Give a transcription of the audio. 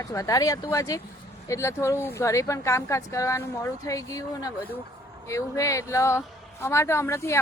વધારે હતું આજે, એટલે થોડું ઘરે પણ કામકાજ કરવાનું મોડું થઈ ગયું ને બધું એવું છે. એટલે અમારે તો હમણાંથી.